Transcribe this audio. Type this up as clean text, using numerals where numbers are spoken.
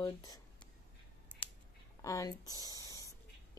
And.